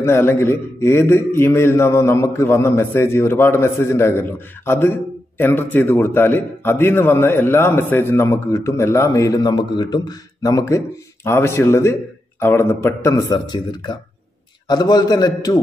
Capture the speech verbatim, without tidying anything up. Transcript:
അല്ലെങ്കിൽ ഏത് ഇമെയിലിൽ നിന്നാണോ നമുക്ക് വന്ന മെസ്സേജ്, ഒരുപാട് മെസ്സേജ് ഉണ്ടാകുമല്ലോ, അത് എന്റർ ചെയ്ത് കൊടുത്താൽ അതിൽ നിന്ന് വന്ന എല്ലാ മെസ്സേജും നമുക്ക് കിട്ടും, എല്ലാ മെയിലും നമുക്ക് കിട്ടും. നമുക്ക് ആവശ്യമുള്ളത് അവിടെ നിന്ന് പെട്ടെന്ന് സെർച്ച് ചെയ്തെടുക്കാം. അതുപോലെ തന്നെ ടു.